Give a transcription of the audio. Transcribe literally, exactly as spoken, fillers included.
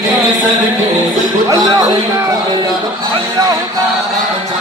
सदके।